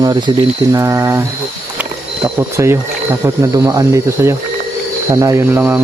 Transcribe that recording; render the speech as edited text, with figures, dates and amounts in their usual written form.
Mga residente na takot sa iyo, takot na dumaan dito sa iyo. Sana yun lang ang